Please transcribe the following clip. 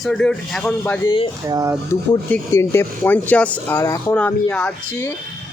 So ডিউড, এখন বাজে দুপুর ঠিক 3:50, আর এখন আমি আছি।